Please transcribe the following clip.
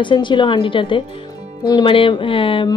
ছিল হান্ডিটাতে, মানে।